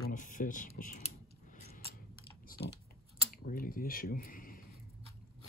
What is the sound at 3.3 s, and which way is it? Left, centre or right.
Speech, left.